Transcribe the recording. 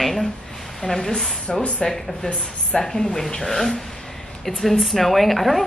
And I'm just so sick of this second winter. It's been snowing. I don't know.